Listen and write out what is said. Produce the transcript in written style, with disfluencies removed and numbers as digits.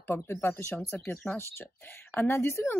Raport 2015. Analizując